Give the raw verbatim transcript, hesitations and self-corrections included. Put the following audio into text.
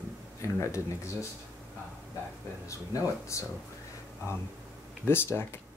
Internet didn't exist uh, back then as we know it. So um, this deck.